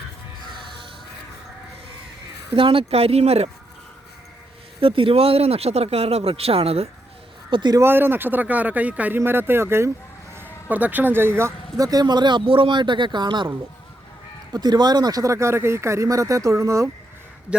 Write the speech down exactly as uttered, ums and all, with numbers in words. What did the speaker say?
ഇതാണ് കരിമരം. ഇത് തിരുവാതിര നക്ഷത്രക്കാരുടെ വൃക്ഷമാണത്. അപ്പോൾ തിരുവാതിര നക്ഷത്രക്കാരൊക്കെ ഈ കരിമരത്തെയൊക്കെയും പ്രദക്ഷിണം ചെയ്യുക, ഇതൊക്കെയും വളരെ അപൂർവമായിട്ടൊക്കെ കാണാറുള്ളൂ. അപ്പോൾ തിരുവാതിര നക്ഷത്രക്കാരൊക്കെ ഈ കരിമരത്തെ തൊഴുന്നതും.